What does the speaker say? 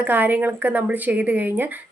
കാര്യങ്ങളൊക്കെ നമ്മൾ ചെയ്ത് കഴിഞ്ഞാൽ.